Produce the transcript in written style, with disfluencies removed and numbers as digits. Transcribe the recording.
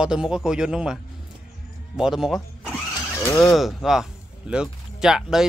ទៅមុខគោយន្តហ្នឹងបាទបទៅមុខអឺបាទលើកចាក់ដី។